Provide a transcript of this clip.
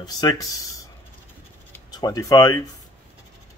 6, 25.